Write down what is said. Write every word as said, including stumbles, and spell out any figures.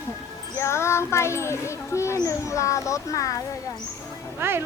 เดี๋ยวลองไปอีกที่หนึ่งรอรถมาด้วยกัน ไม่